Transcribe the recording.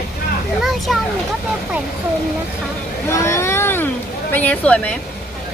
เมื่อเช้าหนูก็ไปแขวนโคมนะคะ เป็นไงสวยไหม?